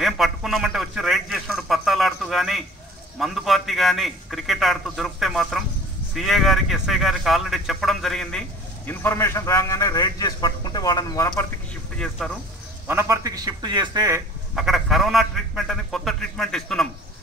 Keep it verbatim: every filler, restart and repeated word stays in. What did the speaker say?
మేము పట్టుకున్నామంటే వచ్చి రైడ్ చేసినప్పుడు పత్తాలు ఆడుతూ కానీ మందు పార్టీ కానీ క్రికెట్ ఆడుతూ దొరికితే మాత్రం సీఏ గారికి ఎస్ఐ గారికి ఆల్రెడీ చెప్పడం జరిగింది. ఇన్ఫర్మేషన్ రాగానే రైడ్ చేసి పట్టుకుంటే వాళ్ళని వనపర్తికి షిఫ్ట్ చేస్తారు. వనపర్తికి షిఫ్ట్ చేస్తే అక్కడ కరోనా ట్రీట్మెంట్ అని కొత్త ట్రీట్మెంట్ ఇస్తున్నాం.